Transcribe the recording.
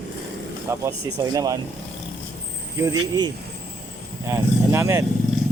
Tapos si Soy naman, UDE. Yan, enamel.